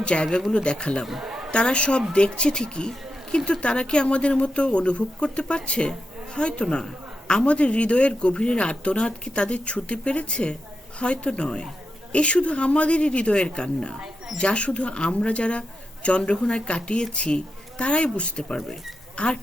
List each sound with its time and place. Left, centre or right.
0.0 s a woman's voice: left
1.2 s a sound: centre
1.5 s a woman's voice: centre